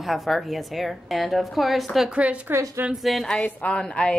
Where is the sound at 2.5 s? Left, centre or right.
Right.